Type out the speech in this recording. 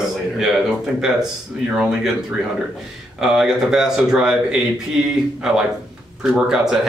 Later. Yeah, I don't think that's, you're only getting 300. I got the Vasodrive AP. I like pre-workouts that